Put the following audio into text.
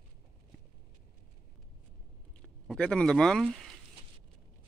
Oke teman-teman.